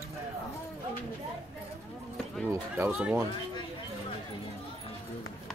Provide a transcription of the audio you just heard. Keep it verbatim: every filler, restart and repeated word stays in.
Ooh, that was the one.